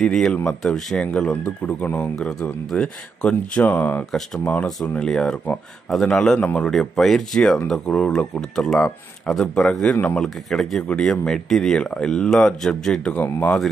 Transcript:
Material மற்ற விஷயங்கள் வந்து கொடுக்கணுங்கிறது வந்து கொஞ்சம் கஷ்டமான சூழ்நிலையாக இருக்கும். அதனால் நம்மளுடைய பயிற்சியை அந்த குழுவில் கொடுத்துடலாம். அது பிறகு நம்மளுக்கு கிடைக்கக்கூடிய மெட்டீரியல் எல்லா சப்ஜெக்ட்டுக்கும் மாதிரி.